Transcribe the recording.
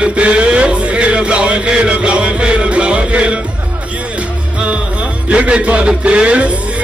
Het is. Gele, blauw en gele, blauw en gele, blauw en gele. Je weet wat het is.